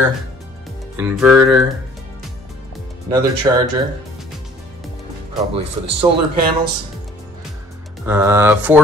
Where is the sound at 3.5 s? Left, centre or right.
Centre.